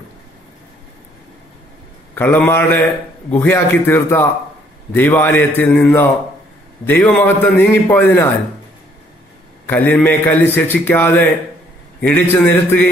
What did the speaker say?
കള്ളന്മാരുടെ ഗുഹയാക്കി തീർത്ത ദൈവാലയത്തിൽ നിന്ന് ദൈവമഹത്വം നീങ്ങിപ്പോയതിനാൽ കല്ലിന്മേ കല്ല് ശേഷിക്കാതെ ഇടിച്ചു നിരത്തുകയും.